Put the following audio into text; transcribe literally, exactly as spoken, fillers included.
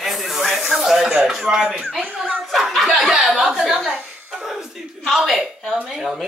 Anthony, go ahead. Skydiving. Driving. Ain't no not Yeah, yeah, I'm Because I'm like. I thought it was deep. Helmet. Helmet. Helmet.